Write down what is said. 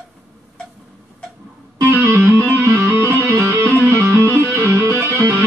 (no speech)